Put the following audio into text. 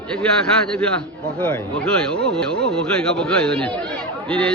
จักเทื่อคะจักเทื่อ บ่เคย บ่เคยโอ้โหโอ้บ่เคยครับบ่เคยตัวนี้นี่เด้